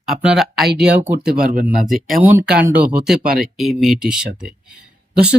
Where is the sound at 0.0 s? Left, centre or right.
Centre.